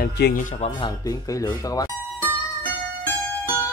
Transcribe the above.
Em chuyên những sản phẩm hàng tuyến kỹ lưỡng cho các bác.